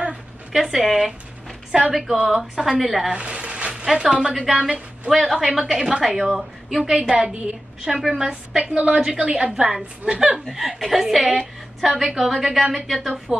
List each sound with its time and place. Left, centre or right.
0.1 s a sound: centre
1.7 s a woman's voice: centre
3.1 s a sound: centre
3.8 s a woman's voice: centre
5.1 s a woman's voice: centre
5.8 s a woman's voice: centre
9.5 s a woman's voice: centre